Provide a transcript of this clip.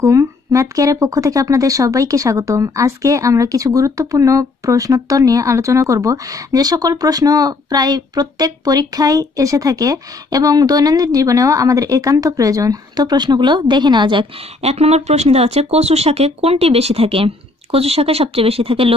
Math কেয়ারের পক্ষ থেকে আপনাদের সবাইকে স্বাগতম। আজকে আমরা কিছু গুরুত্বপূর্ণ প্রশ্নোত্তর নিয়ে আলোচনা করব, যে সকল প্রশ্ন প্রায় প্রত্যেক পরীক্ষায় এসে থাকে এবং দৈনন্দিন জীবনেও আমাদের একান্ত প্রয়োজন। তো প্রশ্নগুলো দেখে নেওয়া যাক। 1 নম্বর প্রশ্ন দেওয়া হচ্ছে, কচু শাকে কোনটি বেশি থাকে? কচু শাকে সবচেয়ে বেশি থাকে।